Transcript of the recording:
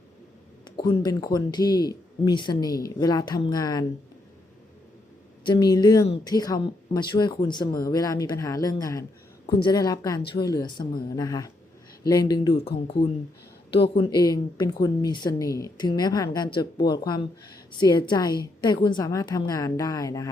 คุณเป็นคนที่มีเสน่ห์เวลาทำงาน จะมีเรื่องที่เขามาช่วยคุณเสมอ เวลามีปัญหาเรื่องงาน คุณจะได้รับการช่วยเหลือเสมอนะคะ แรงดึงดูดของคุณ ตัวคุณเองเป็นคนมีเสน่ห์ถึงแม้ผ่านการเจ็บปวดความเสียใจ แต่คุณสามารถทำงานได้นะคะ